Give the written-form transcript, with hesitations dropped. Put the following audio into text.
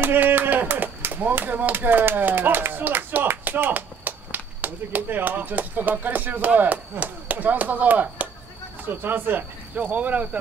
もうけもうけ。あ、師匠だ、師匠、師匠。これで聞いてよ。一応ちょっとがっかりしてるぞ。チャンスだぞ。師匠チャンス。師匠ホームラン打った。